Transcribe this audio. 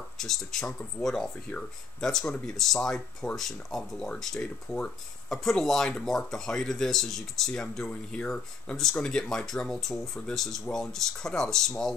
Just a chunk of wood off of here. That's going to be the side portion of the large Dataport. I put a line to mark the height of this, as you can see I'm doing here. I'm just going to get my Dremel tool for this as well and just cut out a small